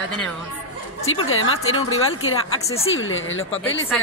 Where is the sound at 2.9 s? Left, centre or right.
Left.